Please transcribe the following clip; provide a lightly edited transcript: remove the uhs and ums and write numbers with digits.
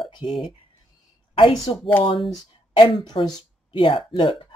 Here. Ace of Wands, Empress. Yeah, look.